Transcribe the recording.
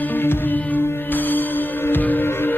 (no speech)